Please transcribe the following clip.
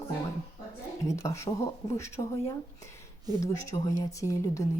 Від вашого вищого я, від вищого я цієї людини.